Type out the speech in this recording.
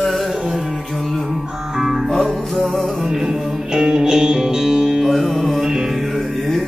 Gönlüm aldanma, dayan yüreğim.